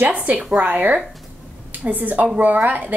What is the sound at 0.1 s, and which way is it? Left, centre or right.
A woman's voice, right.